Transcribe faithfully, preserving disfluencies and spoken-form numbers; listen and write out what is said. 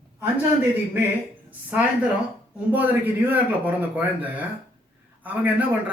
அஞ்சாம் தேதி மே சாயந்தரம் ஒம்போதரைக்கு நியூயார்க்கில் பிறந்த குழந்தை அவங்க என்ன பண்ணுறாங்க?